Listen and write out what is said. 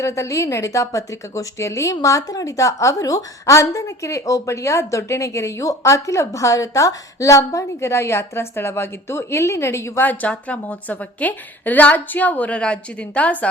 ದಲ್ಲಿ ನಡೆದ ಪತ್ರಿಕಾಗೋಷ್ಠಿಯಲ್ಲಿ ಮಾತನಾಡಿದ ಅವರು, ಹಂದನಕೆರೆ ಹೋಬಳಿಯ ದೊಡ್ಡಣಗೆರೆಯು ಅಖಿಲ ಭಾರತ ಲಂಬಾಣಿಗರ ಯಾತ್ರಾ ಸ್ಥಳವಾಗಿದ್ದು, ಇಲ್ಲಿ ನಡೆಯುವ ಜಾತ್ರಾ ಮಹೋತ್ಸವಕ್ಕೆ ರಾಜ್ಯ, ಹೊರ ರಾಜ್ಯದಿಂದ.